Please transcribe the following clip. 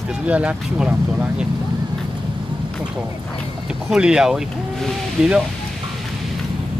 就是要来屁股上多了呢，这可怜啊，我别了。